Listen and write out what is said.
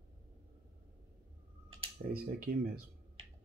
É esse aqui mesmo.